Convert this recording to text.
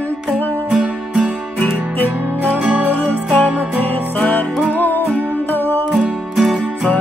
Y tengamos las ganas de estar juntos.